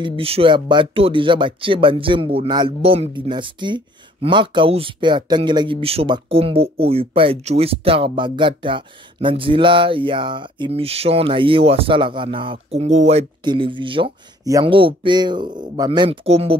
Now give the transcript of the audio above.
Biso ya bato deja batie banzembo na album Dynastie. Mark House mpe atangelaki biso bakombo oyo epai ya Joe Star Bagata na nzela ya émission na ye oyo asalaka na Congo Web Television. Yango mpe bameme kombo.